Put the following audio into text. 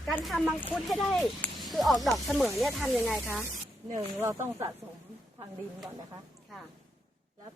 การทำมังคุดให้ได้คือออกดอกเสมอเนี่ยทำยังไงคะ หนึ่งเราต้องสะสมทางดินก่อนนะคะ ค่ะ แล้ว